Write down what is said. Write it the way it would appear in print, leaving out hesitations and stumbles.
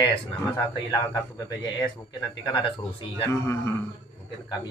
Nah, masa kehilangan kartu BPJS mungkin nanti kan ada solusi kan. Mungkin kami.